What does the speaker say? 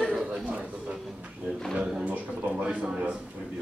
Я немножко потом Лариса меня прибьет.